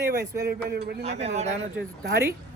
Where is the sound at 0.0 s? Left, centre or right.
Right.